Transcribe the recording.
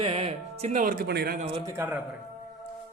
சின்ன ஒர்க்கு பண்ணிக்கிறேன். நான் ஒர்க்கு காட்டுறேன் பாருங்க.